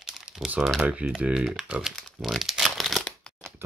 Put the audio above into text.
Also, I hope you do, like,